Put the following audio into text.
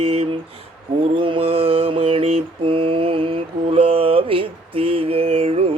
குருமாமணி பூங்குலாவித் திகழும்.